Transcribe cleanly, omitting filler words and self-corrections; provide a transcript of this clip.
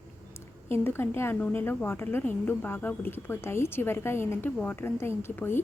ఎందుకంటే ఆ నూనెలో వాటర్లో రెండు బాగా ఉడికిపోతాయి. చివరిగా ఏంటంటే వాటర్ అంతా ఇంకిపోయి.